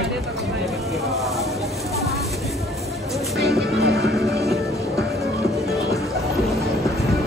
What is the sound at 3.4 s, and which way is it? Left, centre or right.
Music, centre.